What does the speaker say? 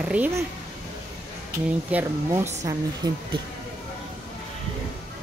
Arriba. Miren qué hermosa, mi gente.